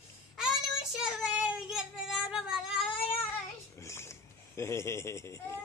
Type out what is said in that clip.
I want to wish you a Merry Christmas. Oh my gosh.